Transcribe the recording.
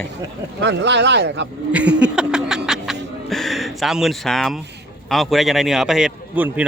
นั่นไล่ๆ เลยครับ 33,000 เอา ผู้ใดอยากได้เนื้อเอาไปเฮ็ดบุญพี่